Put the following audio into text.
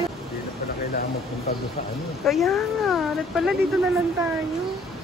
Hindi na pala kailangan magpunta doon sa ano. Kaya nga, dapat pala dito na lang tayo.